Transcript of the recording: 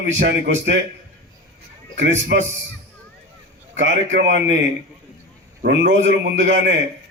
విషయానికి వస్తే క్రిస్మస్ కార్యక్రమాన్ని 2 రోజుల ముందుగానే.